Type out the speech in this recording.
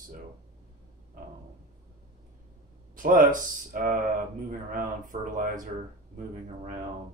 So, plus moving around fertilizer, moving around.